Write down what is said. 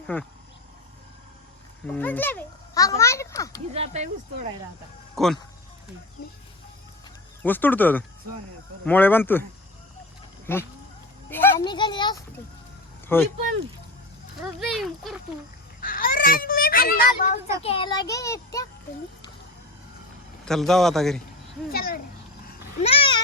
हं. ही जात आहे ऊस तोडायला आता. कोण ऊस तोडतोय अजून? मोळे बांधतोय. आम्ही घरी असतो. होय. पण रोज व्यायाम करतो. केला गेले. चल, जाऊ आता घरी. चला. नाही.